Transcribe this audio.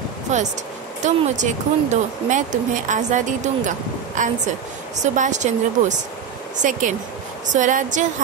First, तुम मुझे खून दो, मैं तुम्हें आज़ादी दूंगा। Answer, Subhash Chandra Bose. Second, स्वराज्य।